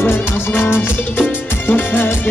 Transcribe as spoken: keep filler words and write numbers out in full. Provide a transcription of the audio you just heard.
Vernos más. Total.